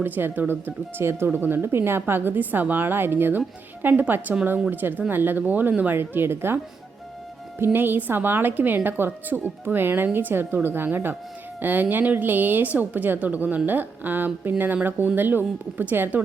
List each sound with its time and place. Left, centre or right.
0.0 s a woman's voice: right
6.0 s a woman's voice: right
7.6 s a woman's voice: right